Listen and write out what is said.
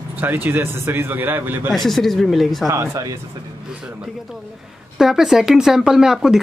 सारी चीज़ें एसेसरीज वगैरह अवेलेबल। एसेसरीज भी मिलेगी साथ में। हाँ, सारी एसेसरीज। दूसरे नंबर। ठीक है, तो यहाँ पे सेकंड सैंपल मैं आपको दिखा।